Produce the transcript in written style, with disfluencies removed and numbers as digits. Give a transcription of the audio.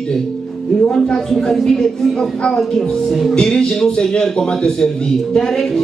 We want that you can be the good of our gifts. Dirige-nous, Seigneur, comment te servir. Direct.